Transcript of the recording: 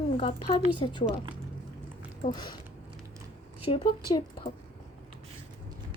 과 팝잇의 조합. 어후. 질퍽질퍽.